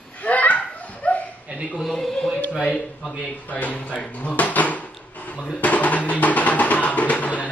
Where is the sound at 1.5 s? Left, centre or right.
Right.